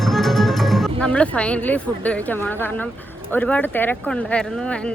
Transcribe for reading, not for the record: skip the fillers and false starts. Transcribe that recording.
നമ്മൾ finally food കഴിക്കാൻ പോകണം, കാരണം ഒരുപാട് തിരക്കുണ്ടായിരുന്നു. ആൻഡ്